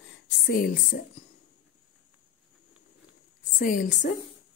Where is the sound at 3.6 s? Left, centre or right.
Left.